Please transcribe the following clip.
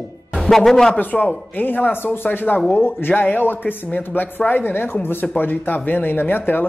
Bom, vamos lá, pessoal. Em relação ao site da Gol, já é o aquecimento Black Friday, né? Como você pode estar vendo aí na minha tela.